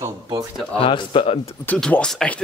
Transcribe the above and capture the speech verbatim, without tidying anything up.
Bochten, alles. Haarspel. Het was echt.